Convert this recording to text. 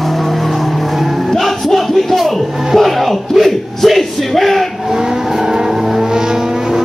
That's what we call Burnout 3 CC man!